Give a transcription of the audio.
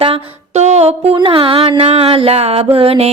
तो पुन्हा ना लाभणे.